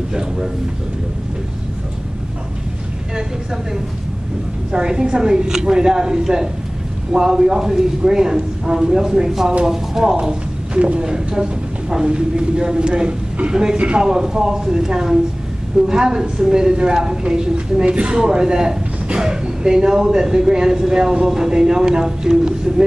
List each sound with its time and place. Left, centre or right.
4.7 s speech: centre
10.2 s speech: right
13.7 s speech: right
14.0 s speech: centre